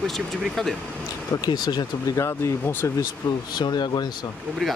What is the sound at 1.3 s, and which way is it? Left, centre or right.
Speech, left.